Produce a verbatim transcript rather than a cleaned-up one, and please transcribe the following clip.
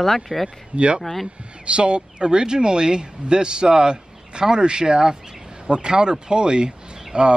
Electric. Yep. Right. So originally this uh, counter shaft or counter pulley uh,